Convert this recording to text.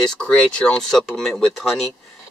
Is create your own supplement with honey.